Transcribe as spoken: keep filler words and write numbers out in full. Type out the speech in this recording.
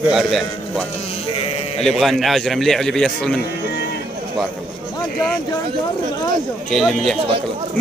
أربعين تبارك الله. اللي بغى النعاجر مليح واللي بيصل منه تبارك الله. كاين اللي مليح تبارك الله.